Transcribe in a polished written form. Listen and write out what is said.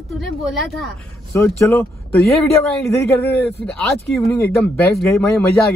तूने बोला था। सो चलो तो ये वीडियो का एंड इधर ही करते हैं। फिर आज की इवनिंग एकदम बेस्ट गई, मैं मजा आ गया।